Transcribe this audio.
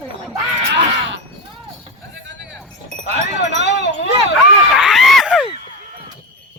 5, 4, 3.